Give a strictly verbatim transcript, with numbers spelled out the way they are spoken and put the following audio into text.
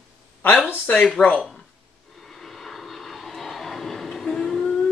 I will say Rome.